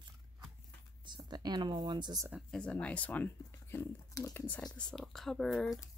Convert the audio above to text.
So the animal ones is a nice one. You can look inside this little cupboard.